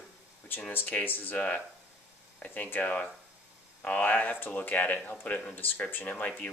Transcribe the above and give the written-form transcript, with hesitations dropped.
Which in this case is, I think, oh, I have to look at it. I'll put it in the description. It might be